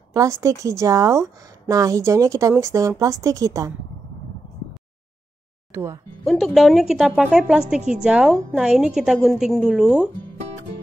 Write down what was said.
Plastik hijau. Nah, hijaunya kita mix dengan plastik hitam. Tua. Untuk daunnya kita pakai plastik hijau. Nah, ini kita gunting dulu.